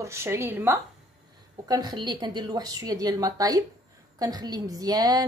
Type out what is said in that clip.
نرش عليه الماء وكنخليه، كندير له واحد شوية ديال الماء طايب، وكنخليه مزيان.